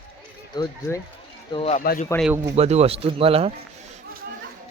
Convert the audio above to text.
તો જ જોઈ તો આ બાજુ પણ એવું બધું વસ્તુ જ મળે.